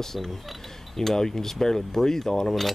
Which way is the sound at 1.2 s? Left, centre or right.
Centre.